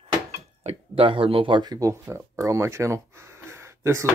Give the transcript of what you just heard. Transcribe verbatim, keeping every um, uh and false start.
Like diehard Mopar people that are on my channel. This was